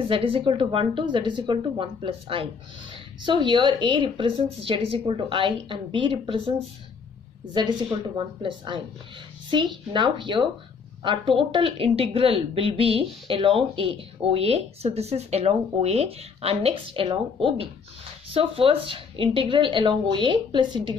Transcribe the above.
Z is equal to 1 to z is equal to 1 plus I. So here A represents z is equal to I and B represents z is equal to 1 plus I. See, now here our total integral will be along OA. So this is along OA and next along OB. So first integral along OA plus integral